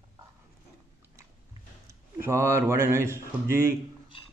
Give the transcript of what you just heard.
Sir, what a nice sabji.